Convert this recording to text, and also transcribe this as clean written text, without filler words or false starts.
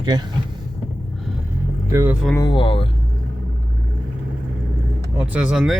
Телефонували. Оце за ним.